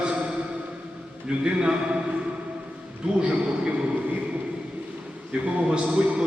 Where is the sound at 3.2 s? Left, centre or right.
Right.